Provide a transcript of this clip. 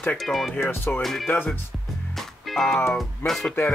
Protect on here, so and it doesn't mess with that.